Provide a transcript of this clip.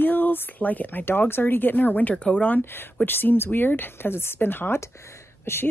Feels like it. My dog's already getting her winter coat on, which seems weird because it's been hot, but she